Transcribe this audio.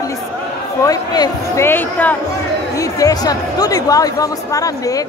Foi perfeita e deixa tudo igual e vamos para a nega.